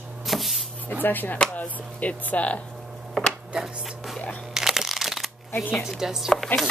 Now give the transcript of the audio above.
It's actually not fuzz. It's dust. Yeah. I can't. You need to dust your.